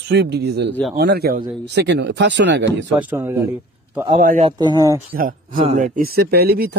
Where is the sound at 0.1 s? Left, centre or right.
Right.